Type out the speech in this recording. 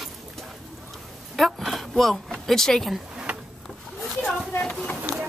Yep. Whoa, it's shaking. Can you get off of that, please?